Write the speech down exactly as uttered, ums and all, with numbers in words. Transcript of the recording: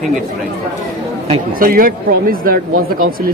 Think it's right for us. Thank you. So you had promised that once the council is